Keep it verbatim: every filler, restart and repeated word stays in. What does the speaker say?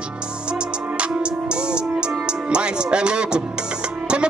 Mas é louco. Como